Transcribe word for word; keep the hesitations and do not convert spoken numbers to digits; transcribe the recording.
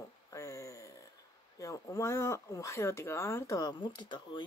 えー、いや、お前は、お前はっていうか、あなたは持ってた方がいい。